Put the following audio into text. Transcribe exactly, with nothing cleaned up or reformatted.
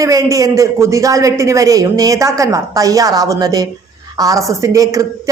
വേണ്ടി എന്ത് കുതികാൽ വെട്ടിന് വരെയും നേതാക്കന്മാർ തയ്യാറാവുന്നത്. ആർ എസ് എസിന്റെ കൃത്യ.